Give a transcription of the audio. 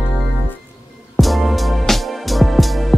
(no speech)